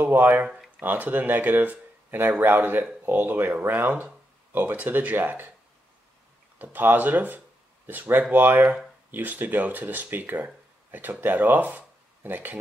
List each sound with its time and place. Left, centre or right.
0.0 s speech: right
6.6 s speech: right